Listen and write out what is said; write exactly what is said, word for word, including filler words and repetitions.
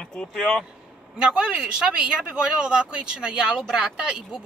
Kupio. Na koji bi, šta bi, ja bi voljela ovako ići na jalu brata i bubu.